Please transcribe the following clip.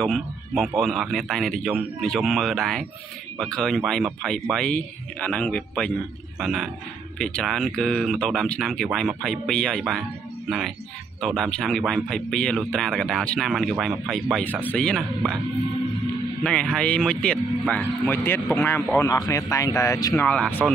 មបងប្អូនទាំងអស់គ្នាតែនិយមមើលដែរបើឃើញវាយ23អាហ្នឹងវាពេញបាទណាភាគច្រើនគឺម៉ូតូដើមឆ្នាំគេវាយ22ហើយបាទហ្នឹងហើយម៉ូតូដើមឆ្នាំគេវាយ22លុះត្រាតែកណ្ដាលឆ្នាំបានគេវាយ23សាក់ស៊ីណាបាទហ្នឹងហើយហើយមួយទៀតបាទមួយទៀតពុកម៉ែបងប្អូនអរគ្នាតែងតែឆ្ងល់អា